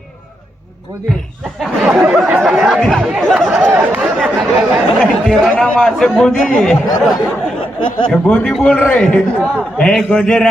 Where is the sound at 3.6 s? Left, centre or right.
Right.